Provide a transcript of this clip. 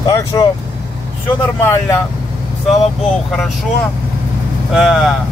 Так что все нормально, слава богу, хорошо.